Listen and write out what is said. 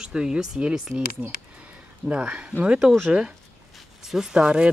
Что ее съели слизни. Да, но это уже все старые.